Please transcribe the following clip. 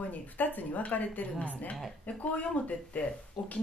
に2つに分かれてるんですね。で、甲斐表って沖